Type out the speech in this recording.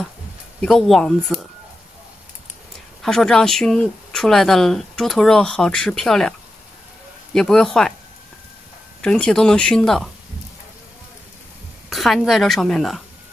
一个网子。他说这样熏出来的猪头肉好吃漂亮，也不会坏，整体都能熏到，摊在这上面的。